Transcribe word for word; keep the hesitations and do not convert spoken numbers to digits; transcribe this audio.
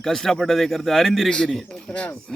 கஷ்டப்பட்டதை கர்த்தர் அறிந்திருக்கிறீர்.